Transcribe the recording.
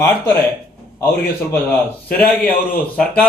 ಮಾಡ್ತಾರೆ, ಅವರಿಗೆ ಸ್ವಲ್ಪ ಸರಿಯಾಗಿ ಅವರು ಸರ್ಕಾರ.